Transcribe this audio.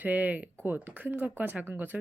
곧 큰 것과 작은 것을.